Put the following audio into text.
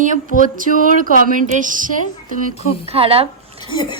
নিয়ে প্রচুর কমেন্ট এসছে, তুমি খুব খারাপ।